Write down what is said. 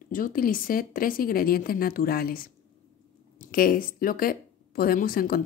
Yo utilicé tres ingredientes naturales, que es lo que podemos encontrar.